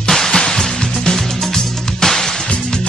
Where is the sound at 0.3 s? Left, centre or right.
Left.